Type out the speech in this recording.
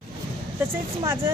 तसेच माझं.